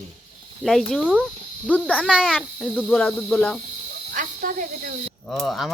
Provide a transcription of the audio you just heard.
লাইজু দুধ না আর দুধ বলাও, দুধ বলাও। ও।